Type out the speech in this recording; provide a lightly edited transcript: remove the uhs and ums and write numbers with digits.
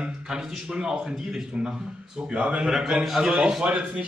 Kann ich die Sprünge auch in die Richtung machen? So? Ja, wenn also ich wollte jetzt nicht.